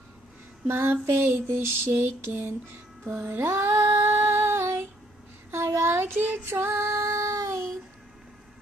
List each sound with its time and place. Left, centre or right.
0.7 s female singing: right
5.5 s a sound: right
6.4 s female singing: right